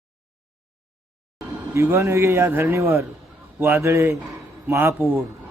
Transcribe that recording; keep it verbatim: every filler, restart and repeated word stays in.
युगानुयुगे या धरणीवर वादळे, महापूर.